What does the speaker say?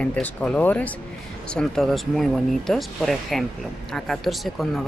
Diferentes colores, son todos muy bonitos. Por ejemplo, a 14,90.